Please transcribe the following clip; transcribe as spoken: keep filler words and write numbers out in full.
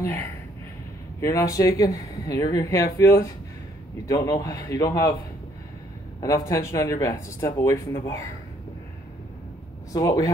There. If you're not shaking and you can't feel it, you don't know how, you don't have enough tension on your band. So step away from the bar. So what we have.